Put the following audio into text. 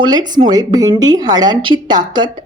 फोलेट्समुळे भेंडी हाडांची ताकद.